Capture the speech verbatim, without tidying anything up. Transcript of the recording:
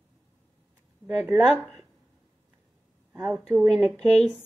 Bad luck. How to win a case.